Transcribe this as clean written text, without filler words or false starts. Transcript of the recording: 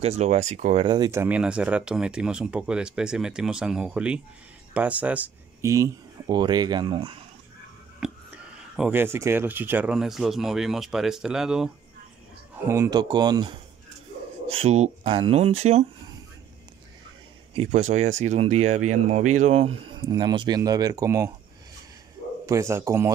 Que es lo básico, ¿verdad? Y también hace rato metimos un poco de especie, metimos ajonjolí, pasas y orégano. Ok, así que ya los chicharrones los movimos para este lado, junto con su anuncio. Y pues hoy ha sido un día bien movido. Andamos viendo a ver cómo pues acomodar.